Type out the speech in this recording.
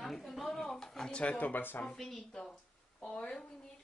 No, ho Aceto balsamico. Ho finito. Oil we need.